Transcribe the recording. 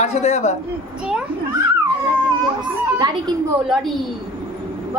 কার সাথে যাবা? গাড়ি কিনবো, লরি।